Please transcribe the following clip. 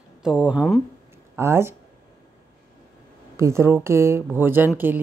तो हम आज पितरों के भोजन के लिए।